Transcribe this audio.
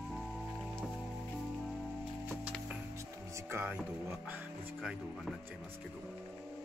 ちょっと短い動画になっちゃいますけど。